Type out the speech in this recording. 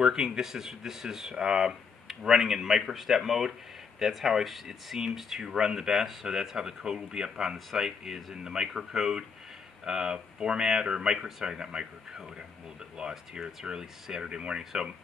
Working. This is running in microstep mode. That's how it seems to run the best. So that's how the code will be up on the site, is in the microcode format, or micro, sorry, not microcode. I'm a little bit lost here. It's early Saturday morning. So